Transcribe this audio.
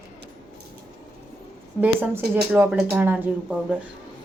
2 ચમચી જેટલો આપણે ધાણા જીરું પાવડર.